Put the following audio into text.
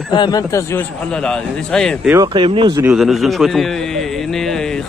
Man tazi, subḥan Llah lɛaḍim. Iwa, qa yemni uzzen iwdan, uzzen cwayt. Ini